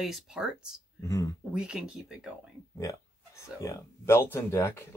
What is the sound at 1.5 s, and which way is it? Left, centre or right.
Speech, centre.